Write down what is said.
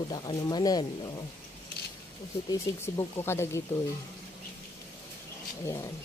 Da kano manen, no. Isu ti isigsibug ko kadagitoy. Ayan.